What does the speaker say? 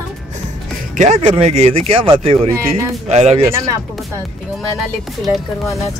क्या करने गए थे, क्या बातें हो रही थी? मैं आपको बताती हूँ, मैं ना लिप फिलर करवाना।